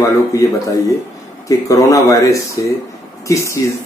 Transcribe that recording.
वालों को ये बताइए कि कोरोना वायरस से किस चीज।